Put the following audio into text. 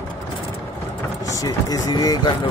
Shit, Izzy, we ain't got no.